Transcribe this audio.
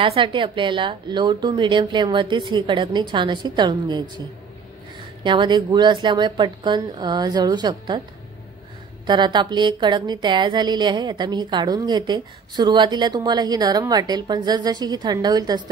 यासाठी आपल्याला low to medium फ्लेमवरतीच ही कडकणी छान अशी तळून घ्यायची. यामध्ये गूळ असल्यामुळे पटकन जळू शकतात. तर आता आपली एक कडकणी तयार झालेली आहे. आता मी ही काढून घेते. सुरुवातीला तुम्हाला ही नरम वाटेल, पण जसजशी ही थंड होईल तस.